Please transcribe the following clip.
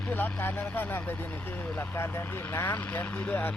คือหลักการธนาคารน้ำใต้ดินนี่คือหลักการแทนที่น้ำแทนที่ด้วยอา